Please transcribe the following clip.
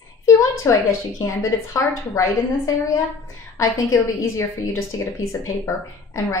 If you want to, I guess you can, but it's hard to write in this area. I think it'll be easier for you just to get a piece of paper and write.